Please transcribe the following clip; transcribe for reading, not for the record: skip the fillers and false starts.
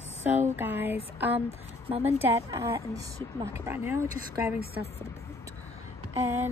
So guys, Mum and Dad are in the supermarket right now, just grabbing stuff for the boat. And